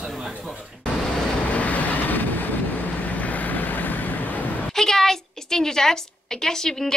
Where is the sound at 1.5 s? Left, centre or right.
Left.